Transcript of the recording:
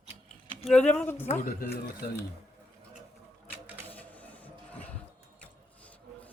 যদি এমন করতেছ। ওটা খেয়ে।